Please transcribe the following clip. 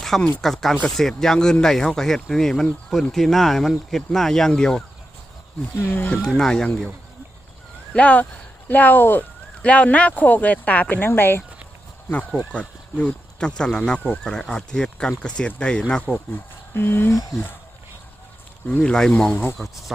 ทำการเกษตรอย่างอื่นได้เฮาก็เฮ็ดนี่มันพื้นที่นามันเฮ็ดนาอย่างเดียว อืม เฮ็ดที่นาอย่างเดียว แล้วหน้าโคกเลยตาเป็นจังได นาโคกก็อยู่จังซั่นล่ะนาโคกก็ได้อาจเฮ็ดการเกษตรได้นาโคก อืม มีหลายหม่องเฮาก็